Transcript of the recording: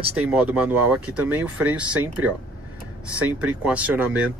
Tem modo manual aqui também, o freio sempre, ó, sempre com acionamento.